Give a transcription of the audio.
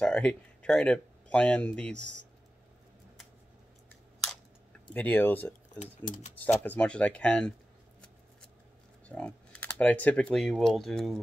Sorry, trying to plan these videos and stuff as much as I can. So, but I typically will do